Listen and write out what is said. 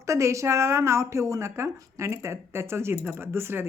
फक्त देशाला नाव ठेवू नका आणि त्याचा जिंदाबाद दुसऱ्या.